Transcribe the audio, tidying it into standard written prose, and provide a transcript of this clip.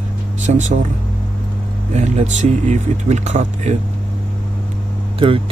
sensor, and let's see if it will cut at 30.